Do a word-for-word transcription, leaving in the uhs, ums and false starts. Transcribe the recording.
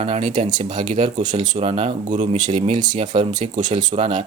आणि त्यांचे भागीदार कुशल सुराणा, गुरु मिश्री मिल्स या फर्मचे कुशल सुराणा.